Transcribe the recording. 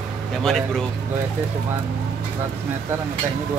Teh manis, bro. Gue cuma 100 meter, ngetehnya 2.